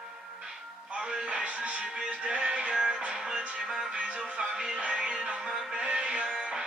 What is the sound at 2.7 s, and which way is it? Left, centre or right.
Music, right.